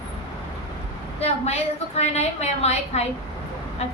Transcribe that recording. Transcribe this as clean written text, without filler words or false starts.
যাক, মায়ের তো খায় নাই, মায়ে খাই। আর।